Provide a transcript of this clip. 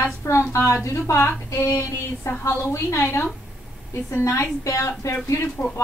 That's from Doodobug, and it's a Halloween item. It's a nice, very beautiful